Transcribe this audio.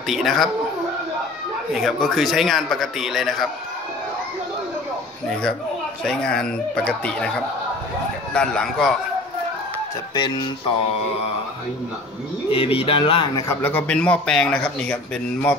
ตินะครับ นี่ครับก็คือใช้งานปกติเลยนะครับ นี่ครับใช้งานปกตินะครับ ด้านหลังก็ จะเป็นต่อ AV ด้านล่างนะครับ แล้วก็เป็นหม้อแปลงนะครับนี่ครับเป็นหม้อ